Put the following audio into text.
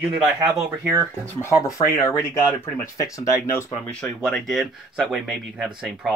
Unit I have over here, it's from Harbor Freight. I already got it pretty much fixed and diagnosed, but I'm going to show you what I did, so that way maybe you can have the same problem.